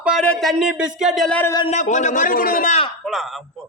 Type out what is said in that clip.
சாப்பாடு, தண்ணி, பிஸ்கட் எல்லாரும் வேணும்னா கொஞ்சம் குறை கொடுங்கம்மா. போலாம் போ.